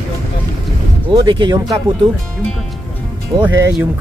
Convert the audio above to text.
वो देखिए युमका पुतु, वो है युमका।